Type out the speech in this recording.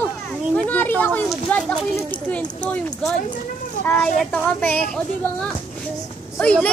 Kunwari ako yung God, ako yung nagkikwento, yung God. Ay, ito kami. O, di ba nga? Uy,